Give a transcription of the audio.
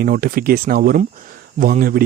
நோட்டிஃபிகேஷனாக வரும். வாங்க.